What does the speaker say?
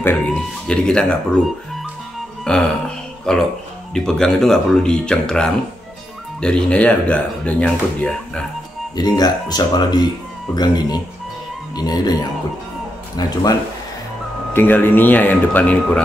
Gini. Jadi kita nggak perlu kalau dipegang itu nggak perlu dicengkram, dari sini aja udah nyangkut dia. Nah, jadi nggak usah kalau dipegang gini, gini aja udah nyangkut. Nah, cuman tinggal ininya yang depan ini kurang.